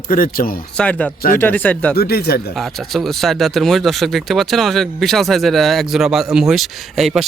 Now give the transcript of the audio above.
করে হচ্ছে মামা। চার দাঁত, দুইটারই চার দাঁত। দুইটাই চার দাঁত। আচ্ছা, চার দাঁতের মহিষ দর্শক দেখতে পাচ্ছেন, অনেক বিশাল সাইজের এক জোড়া মহিষ। এই পাশে।